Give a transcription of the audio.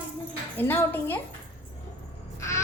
என்ன ஓட்டிங்க?